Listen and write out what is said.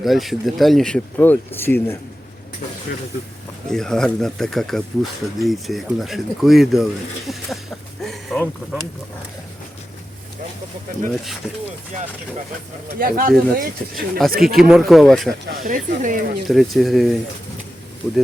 Далі детальніше про ціни. І гарна така капуста, дивіться, як вона шинкує добре. Тонко, тонко. Бачите? 11. А скільки морква ваша? 30 гривень. 30 гривень.